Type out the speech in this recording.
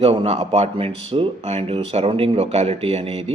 ఉన్న apartments and surrounding locality అనేది.